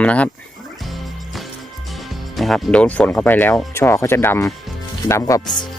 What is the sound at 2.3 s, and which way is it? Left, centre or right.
Speech, centre.